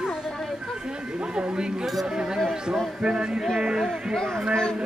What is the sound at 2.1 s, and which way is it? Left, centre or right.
Speech, centre.